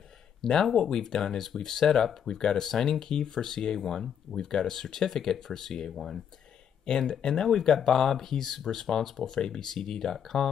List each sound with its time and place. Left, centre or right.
0.4 s speech: centre
1.4 s speech: centre
5.9 s speech: centre
6.9 s speech: left
9.2 s speech: left